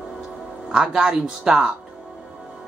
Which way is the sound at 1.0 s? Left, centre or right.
Centre.